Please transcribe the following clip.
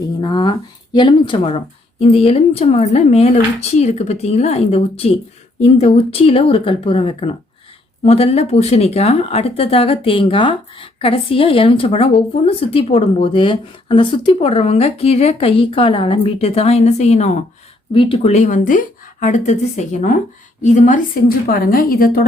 பார்த்தீங்கன்னா எலுமிச்சம்பழம். இந்த எலுமிச்சம்பழம்ல மேலே உச்சி இருக்குது பார்த்தீங்களா? இந்த உச்சியில் ஒரு கற்பூரம் வைக்கணும். முதல்ல பூசணிக்காய், அடுத்ததாக தேங்காய், கடைசியாக எலுமிச்சம்பழம். ஒவ்வொன்றும் சுற்றி போடும்போது அந்த சுற்றி போடுறவங்க கீழே கை கால் அலம்பிட்டு தான் என்ன செய்யணும், வீட்டுக்குள்ளேயே வந்து அடுத்தது செய்யணும். இது மாதிரி செஞ்சு பாருங்கள். இதை.